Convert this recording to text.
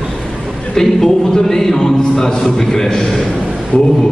Tem povo também onde está a subcreche. Povo.